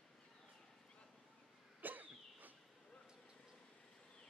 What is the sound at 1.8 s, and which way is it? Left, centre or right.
Cough, right.